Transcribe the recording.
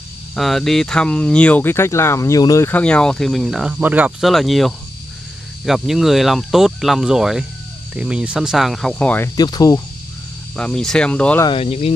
Đi thăm nhiều cái cách làm, nhiều nơi khác nhau thì mình đã bắt gặp rất là nhiều. Gặp những người làm tốt, làm giỏi thì mình sẵn sàng học hỏi, tiếp thu. Và mình xem đó là những